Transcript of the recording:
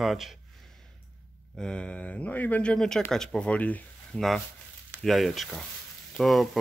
No i będziemy czekać powoli na jajeczka. To